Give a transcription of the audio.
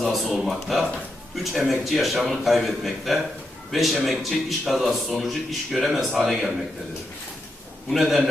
Kazası olmakta, 3 emekçi yaşamını kaybetmekte, 5 emekçi iş kazası sonucu iş göremez hale gelmektedir. Bu nedenle